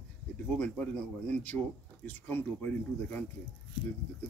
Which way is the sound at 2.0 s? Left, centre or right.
Left.